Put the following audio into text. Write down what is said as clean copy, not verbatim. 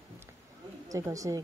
这个是。